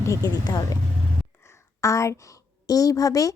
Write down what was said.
ঢেকে দিতে হবে। আর এইভাবে।